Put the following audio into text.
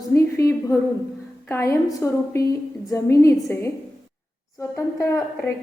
मोजणी फी भरून कायमस्वरूपी जमिनीचे स्वतंत्र.